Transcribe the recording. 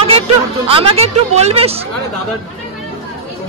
আমাকে একটু বলবে?